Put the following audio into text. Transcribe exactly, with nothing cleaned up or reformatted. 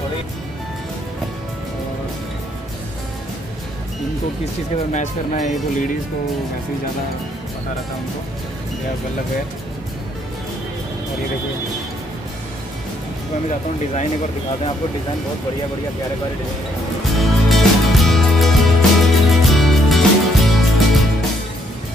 और इनको किस चीज़ के साथ मैच करना है ये तो लेडीज़ को वैसे ही ज़्यादा पता रहता है उनको। They are well aware. और ये देखिए, मैं चाहता हूँ डिज़ाइन एक बार दिखा दें आपको। डिज़ाइन बहुत बढ़िया बढ़िया प्यारे प्यारे डिज़ाइन है।